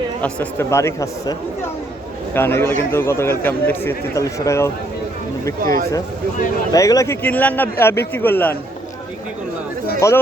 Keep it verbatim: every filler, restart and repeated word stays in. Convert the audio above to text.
আস্তে আস্তে বাড়ি খাচ্ছে, কারণ এগুলো কিন্তু গতকালকে আমি দেখছি তেতাল্লিশশো টাকাও বিক্রি হয়েছে। ভাই, এগুলো কি কিনলেন না আহ, বিক্রি করলেন? কত?